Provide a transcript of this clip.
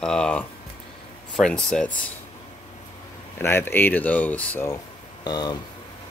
Friend sets. And I have 8 of those, so.